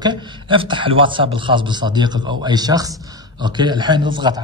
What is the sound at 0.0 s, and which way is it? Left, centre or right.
A man's voice, centre.